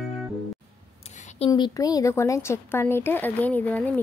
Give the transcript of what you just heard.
In between இதை கொஞ்சம் check பண்ணிவிட்டு அகெயின் இது வந்து.